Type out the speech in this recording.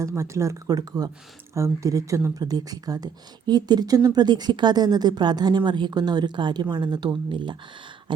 മറ്റുള്ളവർക്ക് കൊടുക്കുക, അതും തിരിച്ചൊന്നും പ്രതീക്ഷിക്കാതെ. ഈ തിരിച്ചൊന്നും പ്രതീക്ഷിക്കാതെ എന്നത് പ്രാധാന്യമർഹിക്കുന്ന ഒരു കാര്യമാണെന്ന് തോന്നുന്നില്ല.